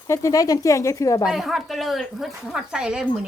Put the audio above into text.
เฮ็ดจังได๋จังแจ้งจักเทื่อบาด ไปฮอดก็เลยฮอดใส่เลยมื้อ